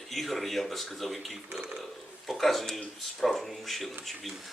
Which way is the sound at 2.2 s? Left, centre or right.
Centre.